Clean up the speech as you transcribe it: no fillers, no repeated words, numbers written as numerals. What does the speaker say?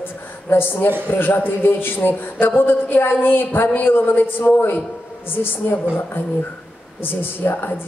На снег прижатый вечный, да будут и они помилованы тьмой. Здесь не было о них, здесь я один.